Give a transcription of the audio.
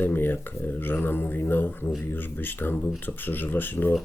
Jak żona mówi, no, mówi, już byś tam był, co przeżywasz, no.